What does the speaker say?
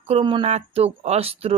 আক্রমণাত্মক অস্ত্র।